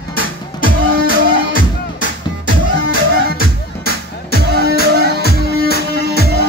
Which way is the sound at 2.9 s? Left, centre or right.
Left.